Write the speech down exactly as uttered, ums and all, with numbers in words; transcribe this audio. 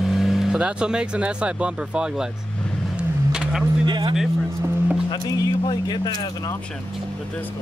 So that's what makes an S I bumper, fog lights. I don't think that's the difference. I think you can probably get that as an option with this car.